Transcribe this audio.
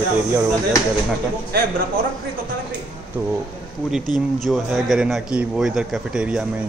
Area हो गया Garena का। Berapa orang Kri totalnya Kri? तो पूरी टीम जो है गरेना की वो इधर कैफेटेरिया में।